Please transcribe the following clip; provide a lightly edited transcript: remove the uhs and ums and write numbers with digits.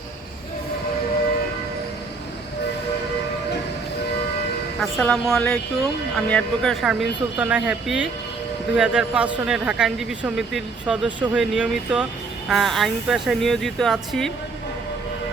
আসসালামু আলাইকুম, আমি অ্যাডভোকেট শারমিন সুলতানা হ্যাপি 2005 সনে ঢাকা আইনজীবী সমিতির সদস্য হয়ে নিয়মিত আইন পেশায় নিয়োজিত আছি।